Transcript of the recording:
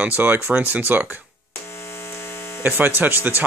So like for instance, look, if I touch the top